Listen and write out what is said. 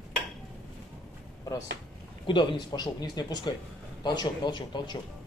Раз. Куда вниз пошел? Вниз не опускай. Толчок, толчок, толчок.